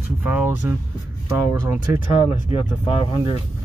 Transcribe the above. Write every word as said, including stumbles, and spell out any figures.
two thousand followers on TikTok. Let's get up to five hundred.